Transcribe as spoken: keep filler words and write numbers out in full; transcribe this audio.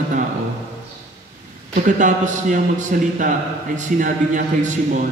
Tao. Pagkatapos niyang magsalita ay sinabi niya kay Simon,